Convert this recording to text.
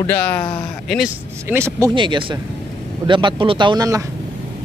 Udah ini sepuhnya guys ya. Udah 40 tahunan lah.